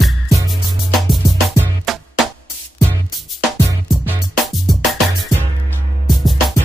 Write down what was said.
(no speech)